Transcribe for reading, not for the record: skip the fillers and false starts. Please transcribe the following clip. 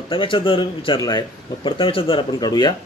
परताव्याचा दर विचारला आहे, मग परताव्याचा दर आपण काढूया.